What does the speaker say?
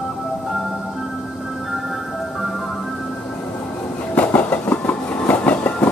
(no speech)